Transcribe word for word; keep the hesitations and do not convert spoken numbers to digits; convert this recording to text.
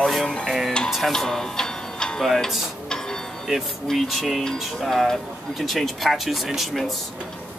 Volume and tempo, but if we change, uh, we can change patches, instruments.